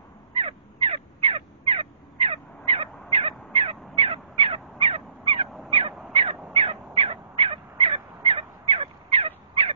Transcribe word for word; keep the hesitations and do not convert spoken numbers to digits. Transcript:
(no speech)